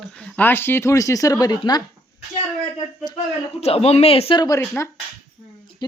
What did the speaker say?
अशी थोडीशी सरबरीत ना? चार वेळा त्या तव्याला कुठं. मम्मी, सरबरीत ना?